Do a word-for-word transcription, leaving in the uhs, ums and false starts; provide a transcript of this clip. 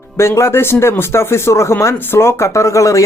ബംഗ്ലാദേശിന്റെ Mustafizur Rahman slow കട്ടറുകൾ.